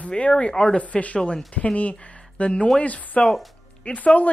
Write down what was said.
Very artificial and tinny. The noise felt like